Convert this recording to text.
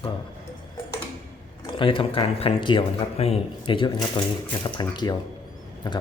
ก็ เราจะทำการพันเกลียวนะครับให้เยอะๆนะครับตัวนี้นะครับพันเกลียว นะครับ